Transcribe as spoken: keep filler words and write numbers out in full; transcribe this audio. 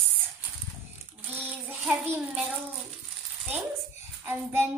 These heavy metal things, and then.